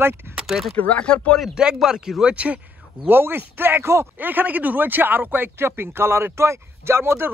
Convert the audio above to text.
তো এটাকে রাখার পরে দেখবার কি রয়েছে। ওয়াও গাইস, দেখো এখানে কিন্তু রয়েছে আরো কয়েকটা পিঙ্ক কালারের টয়, যার মধ্যে।